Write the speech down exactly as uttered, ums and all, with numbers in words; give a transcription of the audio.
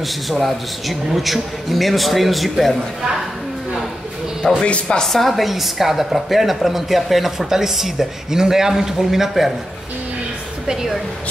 Isolados de glúteo e menos treinos de perna. Talvez passada e escada para a perna para manter a perna fortalecida e não ganhar muito volume na perna. E superior?